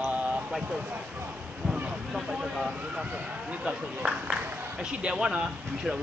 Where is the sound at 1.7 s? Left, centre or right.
Centre.